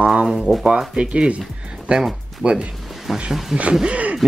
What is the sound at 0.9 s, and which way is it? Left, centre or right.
Speech, right.